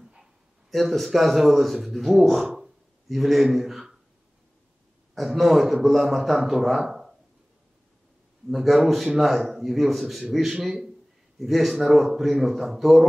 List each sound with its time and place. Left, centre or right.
0.7 s a man's voice: centre
5.1 s a man's voice: centre
8.5 s a man's voice: centre